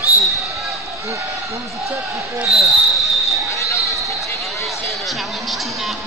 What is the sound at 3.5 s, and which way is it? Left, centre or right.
Basketball bounce, left.